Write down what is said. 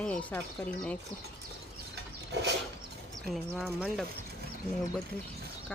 અહીંયા સાફ કરી નાખ્યું અને વા મંડપ ને એવું બધું.